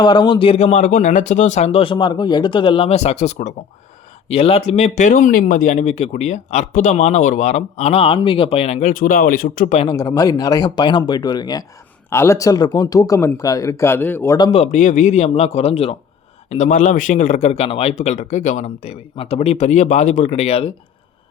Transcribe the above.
வாரமும் தீர்க்கமாக இருக்கும், நினச்சதும் சந்தோஷமாக இருக்கும், எடுத்தது எல்லாமே சக்ஸஸ் கொடுக்கும். எல்லாத்துலேயுமே பெரும் நிம்மதி அனுபவிக்கக்கூடிய அற்புதமான ஒரு வாரம். ஆனால் ஆன்மீக பயணங்கள், சூறாவளி சுற்றுப்பயணங்கிற மாதிரி நிறைய பயணம் போயிட்டு வருவீங்க. அலைச்சல் இருக்கும், தூக்கம் இருக்காது, உடம்பு அப்படியே வீரியம்லாம் குறைஞ்சிரும். இந்த மாதிரிலாம் விஷயங்கள் இருக்கிறதுக்கான வாய்ப்புகள் இருக்குது. கவனம் தேவை. மற்றபடி பெரிய பாதிப்புகள் கிடையாது.